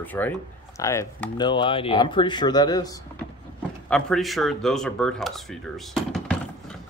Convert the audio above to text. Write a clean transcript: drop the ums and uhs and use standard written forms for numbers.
Right? I have no idea. I'm pretty sure that is. I'm pretty sure those are birdhouse feeders.